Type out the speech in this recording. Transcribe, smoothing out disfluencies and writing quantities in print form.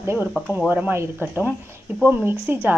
அப்படியே ஒரு பக்கம் ஓரமாக இருக்கட்டும். இப்போது மிக்சி.